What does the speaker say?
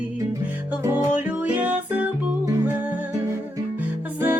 Волю я забула.